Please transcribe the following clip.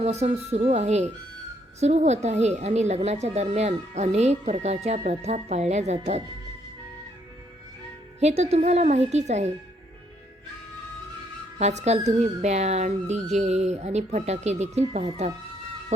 मोसम सुरू होत आहे आणि लग्नाच्या दरम्यान अनेक प्रकारच्या प्रथा पाळल्या जातात, हे तर तुम्हाला माहितीच आहे. आजकाल तुम्ही बँड, DJ आणि फटाके देखील पाहता.